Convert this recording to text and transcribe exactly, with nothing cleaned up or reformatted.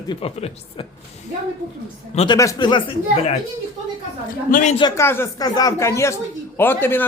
Ти попрешся. Я не попруся. Ну тебе ж пригласить, блядь. Ні, мені ніхто не казав. Я не Ну він же каже, сказав, Я не конечно. поїду. От тобі.